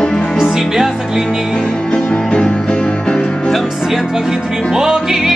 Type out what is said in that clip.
В себя загляни, там все твои тревоги.